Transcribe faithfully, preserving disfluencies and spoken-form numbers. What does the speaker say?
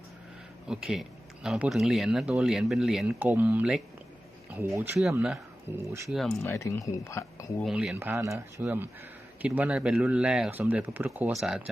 โอเค เรามาพูดถึงเหรียญนะ ตัวเหรียญเป็นเหรียญกลมเล็ก หูเชื่อมนะ หูเชื่อมหมายถึงหูพระหูของเหรียญพระนะ เชื่อม คิดว่าน่าจะเป็นรุ่นแรก สมเด็จพระพุทธโฆษาจ